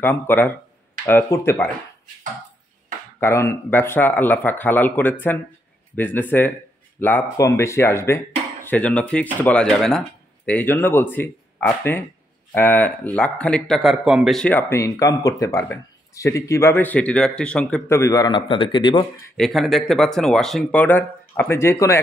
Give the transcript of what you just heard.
Income করতে পারেন, কারণ ব্যবসা আল্লাহ পাক হালাল করেছেন, বিজনেসে লাভ কম বেশি আসবে, সেজন্য ফিক্সড বলা যাবে না। তো এই জন্য বলছি আপনি লাখখানিক টাকার কম বেশি আপনি ইনকাম করতে পারবেন। সেটি কিভাবে, সেটিরও একটি সংক্ষিপ্ত বিবরণ আপনাদেরকে দিব। এখানে দেখতে পাচ্ছেন ওয়াশিং পাউডার, আপনি যে কোনো